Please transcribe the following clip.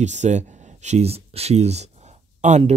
Seh she's on the